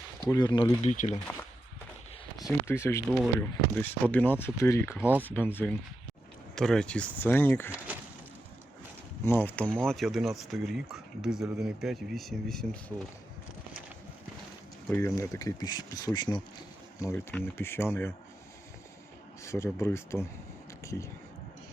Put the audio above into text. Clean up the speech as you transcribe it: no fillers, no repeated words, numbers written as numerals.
Колір на любителя. 7 тисяч доларів. Десь 11 рік, газ, бензин. Третій Сценік. На автоматі, 11 рік, дизель 1,5, 8800. Приємний такий пісочно, навіть він не піщаний, а серебристо такий.